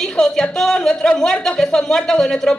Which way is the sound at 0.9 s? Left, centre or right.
Centre.